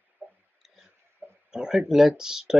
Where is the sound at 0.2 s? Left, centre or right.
Right.